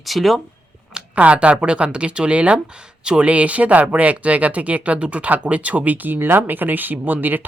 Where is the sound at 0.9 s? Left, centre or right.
Centre.